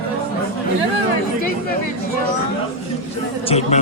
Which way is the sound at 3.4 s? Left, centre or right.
Centre.